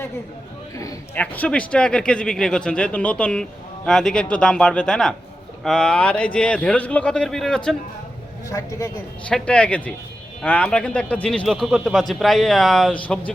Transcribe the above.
120 টাকা করে কেজি বিক্রি করছেন, যেহেতু নতুন দিকে একটু দাম বাড়বে, তাই না? আর এই যে ঢেঁড়সগুলো কত করে বিক্রি করছেন? 60 টাকা কেজি। 60 টাকা কেজি। আমরা কিন্তু একটা জিনিস লক্ষ্য করতে পারছি, প্রায় সবজি।